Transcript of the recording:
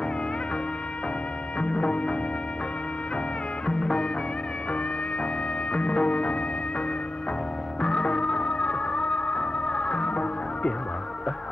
ஏமா?